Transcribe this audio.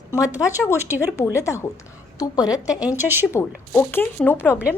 महत्त्वाच्या गोष्टीवर बोलत आहोत. तू परत यांच्याशी बोल. Okay, no problem.